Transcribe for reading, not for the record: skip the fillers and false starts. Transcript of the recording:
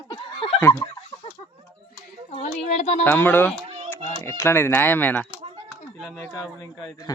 తమ్ముడు ఎట్లనేది న్యాయమేనా? ఇలా మేకప్ ఇంకా.